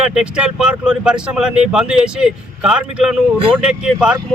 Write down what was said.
Textile పార్క్లోని పరిశ్రమలన్నీ బంద్ చేసి కార్మికులను రోడ్డెక్కి park.